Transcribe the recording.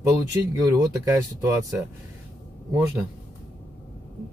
Получить, говорю, вот такая ситуация. Можно?